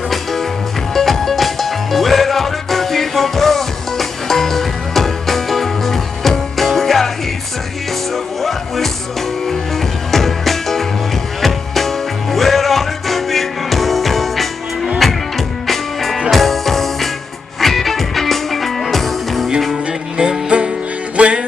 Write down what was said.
Where'd all the good people go? We got heaps and heaps of what we sow. Where'd all the good people go? Do you remember when?